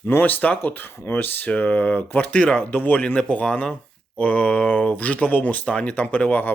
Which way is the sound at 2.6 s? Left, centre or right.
Left.